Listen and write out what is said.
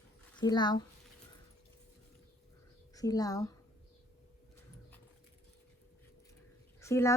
สีลาว สีลาว สีลาว